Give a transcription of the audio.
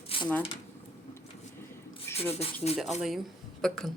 Hemen şuradakini de alayım. Bakın.